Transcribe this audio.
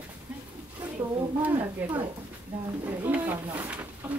ちょっと大判だけど、男性いいかな。